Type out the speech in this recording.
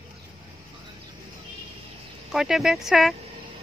Koita bag sa?